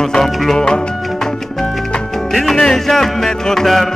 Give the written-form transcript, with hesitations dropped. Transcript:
Emploi. Il n'est jamais trop tard.